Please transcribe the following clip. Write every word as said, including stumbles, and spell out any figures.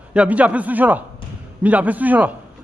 야, 민지 앞에 쑤셔라. 민지 앞에 쑤셔라.